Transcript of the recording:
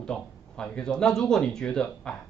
动啊，也可以说。那如果你觉得哎。